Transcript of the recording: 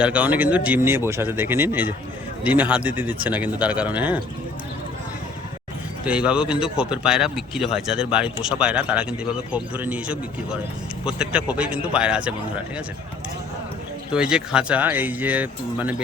যার কারণে কিন্তু ডিম নিয়ে বসে আছে, দেখে নিন, এই যে ডিমে হাত দিতে দিচ্ছে না কিন্তু তার কারণে। হ্যাঁ, তো এইভাবেও কিন্তু খোপের পায়রা বিক্রি হয়। যাদের বাড়ি পোষা পায়রা তারা কিন্তু এইভাবে খোপ ধরে নিয়ে এসেও বিক্রি করে। প্রত্যেকটা খোপেই কিন্তু পায়রা আছে বন্ধুরা, ঠিক আছে। তো এই যে খাঁচা, এই যে মানে।